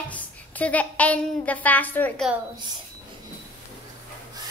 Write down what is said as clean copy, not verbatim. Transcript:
To the end, the faster it goes.